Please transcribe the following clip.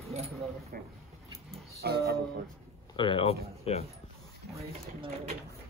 Yeah, whatever. So Okay, yeah. Race mode.